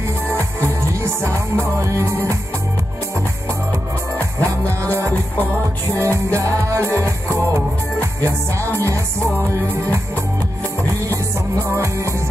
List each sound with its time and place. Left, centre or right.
0.3 s music: right
4.4 s music: right
5.1 s music: left
5.9 s music: right
9.3 s music: left
11.6 s music: right